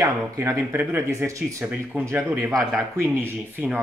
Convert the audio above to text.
Vediamo che una temperatura di esercizio per il congelatore va da 15 fino a